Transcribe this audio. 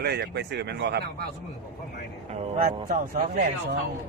เลยอยากไปซื้อแม่นบ่ครับ น้ำเปล่าสมือบอกความหมายเนี่ย โอ้ ว่าเช้าสองแรงสอง